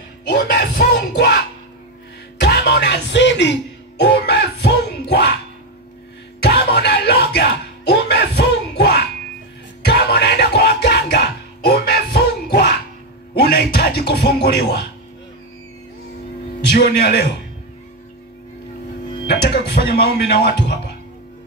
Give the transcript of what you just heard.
Umefungwa. Kama unazini, umefungwa. Kama unaloga, umefungwa. Kama unaenda kwa waganga, umefungwa. Unahitaji kufunguliwa. Jioni ya leo nataka kufanya maombi na watu hapa.